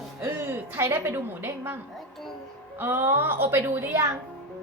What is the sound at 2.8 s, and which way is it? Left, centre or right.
Speech, right.